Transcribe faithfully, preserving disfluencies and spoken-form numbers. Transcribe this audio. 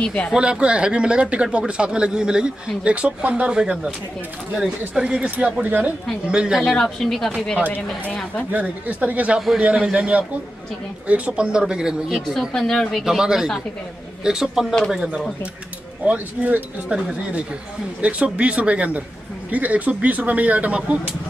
Full आपको heavy मिलेगा, ticket pocket साथ में लगी हुई मिलेगी एक सौ पंद्रह रुपए के अंदर। ये देखिए इस तरीके की इसकी आपको डिजाइनें मिल जाएंगी। कलर ऑप्शन भी काफी प्यारे प्यारे मिल रहे हैं यहाँ पर। ये देखिए इस तरीके से आपको डिजाइनें मिल जाएंगी आपको ठीक है एक सौ पंद्रह रुपए की रेंज में। एक सौ पंद्रह रुपए की धमाका देखिए एक सौ पंद्रह रुपए के अंदर। और इसकी इस तरीके से ये देखिए एक सौ बीस रुपए के अंदर, ठीक है, एक सौ बीस रुपए में ये आइटम आपको।